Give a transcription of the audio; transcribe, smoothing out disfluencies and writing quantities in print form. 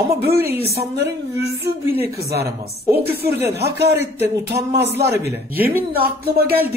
Ama böyle insanların yüzü bile kızarmaz. O küfürden, hakaretten utanmazlar bile. Yeminle aklıma geldi.